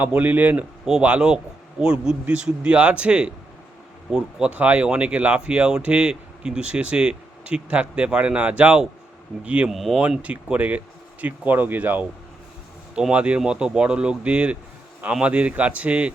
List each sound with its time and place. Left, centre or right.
0.0 s speech: right
1.0 s speech: centre
4.4 s speech: right
9.6 s speech: centre
10.0 s speech: right
12.9 s speech: centre